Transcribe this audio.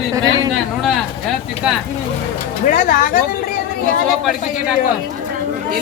ನೋಡ ಹೇಳ್ತಿಕ್ಕ. ಬಿಡೋದ್ ಆಗೋದಿಲ್ರಿ ಅಂದ್ರೆ. ಸೋಪ್ ಅಡ್ಗೆ ಚೀಟ್ ಹಾಕು.